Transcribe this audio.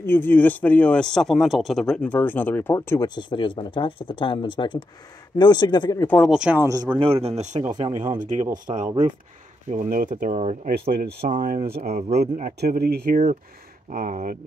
You view this video as supplemental to the written version of the report to which this video has been attached at the time of inspection. No significant reportable challenges were noted in the single-family home's gable-style roof. You will note that there are isolated signs of rodent activity here.